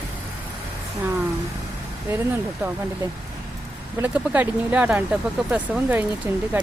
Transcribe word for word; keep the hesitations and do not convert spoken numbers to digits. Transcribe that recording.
ആ വരുന്നുണ്ട് കേട്ടോ, കണ്ടില്ലേ? ഇവളൊക്കെ ഇപ്പോൾ കടിഞ്ഞൂലാടാണ് കേട്ടോ. ഇപ്പോൾ ഒക്കെ പ്രസവം കഴിഞ്ഞിട്ടുണ്ട്.